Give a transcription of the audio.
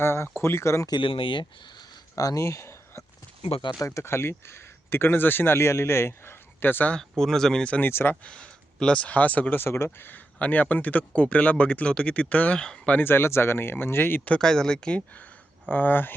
खोलीकरण केलेलं नाही आहे. आणि बघा आता इथं खाली तिकडनं जशी नाली आलेली आहे त्याचा पूर्ण जमिनीचा निचरा प्लस हा सगळं सगळं. आणि आपण तिथं कोपऱ्याला बघितलं होतं की तिथं पाणी जायलाच जागा नाही आहे. म्हणजे इथं काय झालं की.